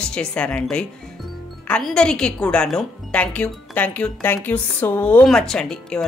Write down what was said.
చేశారండి. అందరికీ కూడాను thank you, thank you, thank you so much అండి.